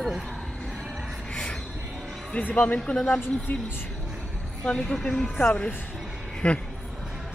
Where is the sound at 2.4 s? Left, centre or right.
Left.